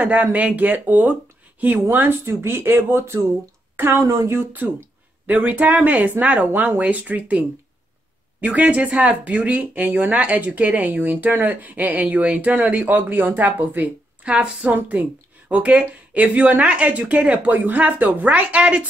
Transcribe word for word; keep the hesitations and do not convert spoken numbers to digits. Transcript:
That man get old, he wants to be able to count on you too. The retirement is not a one-way street thing. You can't just have beauty and you're not educated and you internal and, and you're internally ugly on top of it. Have something, okay? If you are not educated, but you have the right attitude.